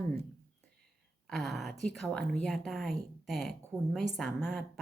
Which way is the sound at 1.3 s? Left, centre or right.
Centre.